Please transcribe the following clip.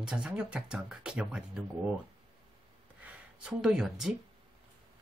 인천 상륙작전 그 기념관 있는 곳. 송도 유원지?